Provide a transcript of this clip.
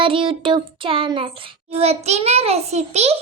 YouTube channel. ಇವತ್ತಿನ recipe.